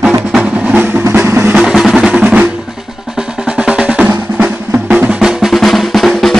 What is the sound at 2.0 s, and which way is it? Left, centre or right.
Drum, centre.